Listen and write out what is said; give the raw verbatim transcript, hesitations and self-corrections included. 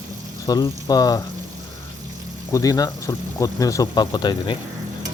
ಸ್ವಲ್ಪ ಪುದೀನ, ಸ್ವಲ್ಪ ಕೊತ್ತಂಬರಿ ಸೊಪ್ಪು ಹಾಕ್ಕೋತಾ ಇದ್ದೀನಿ.